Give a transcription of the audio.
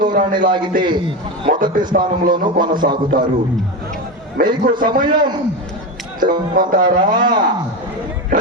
దూరాన్ని లాగితే మొదటి స్థానంలోనూ కొనసాగుతారు. మీకు సమయం చెప్పమంటారా?